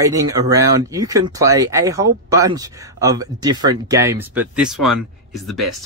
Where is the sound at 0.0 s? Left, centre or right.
Centre.